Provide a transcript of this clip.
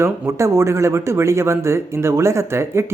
முட்டை ஓடுகளை விட்டு வெளியே வந்து இந்த உலகத்தை எட்டி.